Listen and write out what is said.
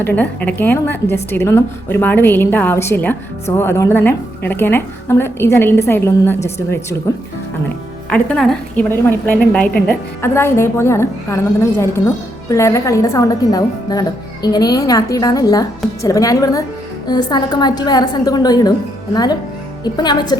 വന്നിട്ടുണ്ട്. ഇടയ്ക്കേനൊന്ന് ജസ്റ്റ് ഇതിനൊന്നും ഒരുപാട് വെയിലിന്റെ ആവശ്യമില്ല. സോ അതുകൊണ്ട് തന്നെ ഇടയ്ക്കേനെ നമ്മൾ ഈ ജനലിന്റെ സൈഡിലൊന്ന് ജസ്റ്റ് ഒന്ന് വെച്ച് കൊടുക്കും. അങ്ങനെ അടുത്തതാണ് ഇവിടെ ഒരു മണി പ്ലാന്റ് ഉണ്ടായിട്ടുണ്ട്. അതാ ഇതേപോലെയാണ് കാണുന്നുണ്ടെന്ന് വിചാരിക്കുന്നു. പിള്ളേരുടെ കളിയുടെ സൗണ്ടൊക്കെ ഉണ്ടാവും. ഇതാ കണ്ടോ, ഇങ്ങനെ ഞാത്തിയിടാനല്ല. ചിലപ്പോൾ ഞാനിവിടുന്ന് സ്ഥലമൊക്കെ മാറ്റി വേറെ സ്ഥലത്ത് കൊണ്ടുപോയി ഇടും. എന്നാലും ഇപ്പം ഞാൻ വെച്ചിട്ടുള്ള